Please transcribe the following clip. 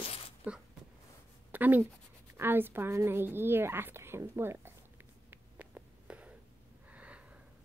I mean, I was born a year after him. What?